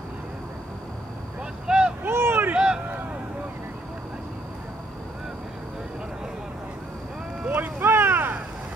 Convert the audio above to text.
40. 45.